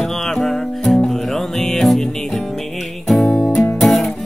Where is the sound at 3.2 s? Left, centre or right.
Centre.